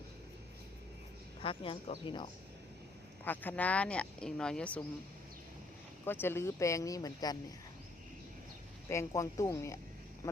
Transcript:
ผักหยังก็พี่น้อง ผักคะน้าเนี่ย อีกหน่อยยายสม ก็จะรื้อแปลงนี้เหมือนกันเนี่ย แปลงกวางตุ้งเนี่ย